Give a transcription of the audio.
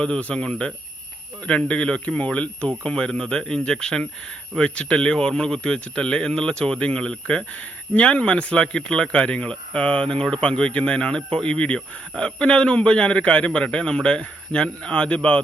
ദിവസം കൊണ്ട് 2 കിലോയ്ക്ക് മുകളിൽ തൂക്കം വരുന്നത് ഇഞ്ചക്ഷൻ വെച്ചിട്ടല്ലേ, ഹോർമോൺ കുത്തി വെച്ചിട്ടല്ലേ എന്നുള്ള ചോദ്യങ്ങൾക്ക് ഞാൻ മനസ്സിലാക്കിയിട്ടുള്ള കാര്യങ്ങൾ നിങ്ങളോട് പങ്കുവയ്ക്കുന്നതിനാണ് ഇപ്പോൾ ഈ വീഡിയോ. പിന്നെ അതിനു മുമ്പ് ഞാനൊരു കാര്യം പറയട്ടെ. ഞാൻ ആദ്യ ഭാഗത്ത്